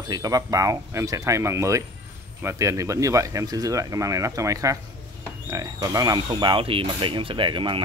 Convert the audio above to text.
Thì các bác báo em sẽ thay màng mới và tiền thì vẫn như vậy, thì em sẽ giữ lại cái màng này lắp cho máy khác. Đấy, còn bác nào không báo thì mặc định em sẽ để cái màng này.